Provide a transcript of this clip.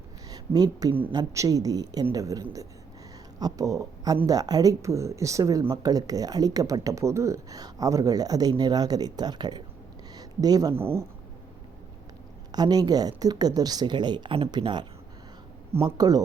மீட்பின் நற்செய்தி என்ற விருந்து. அப்போது அந்த அழைப்பு இஸ்ரவேல் மக்களுக்கு அளிக்கப்பட்ட போது அவர்கள் அதை நிராகரித்தார்கள். தேவனோ அநேக தீர்க்கதரிசிகளை அனுப்பினார். மக்களோ